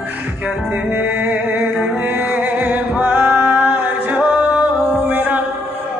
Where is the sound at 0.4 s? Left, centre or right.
Centre.